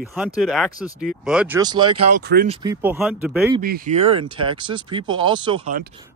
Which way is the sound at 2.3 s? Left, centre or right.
Right.